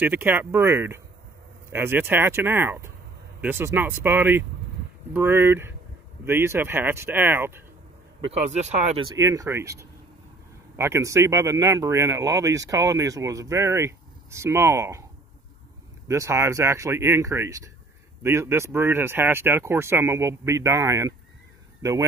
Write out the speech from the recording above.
See the cap brood as it's hatching out. This is not spotty brood. These have hatched out because this hive is increased. I can see by the number in it, a lot of these colonies was very small. This hive's actually increased. This brood has hatched out. Of course, some of them will be dying. The